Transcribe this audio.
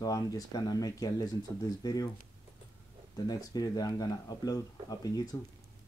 So I'm just gonna make you listen to this video, the next video that I'm gonna upload up in YouTube.